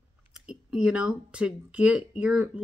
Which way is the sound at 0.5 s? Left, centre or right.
Centre.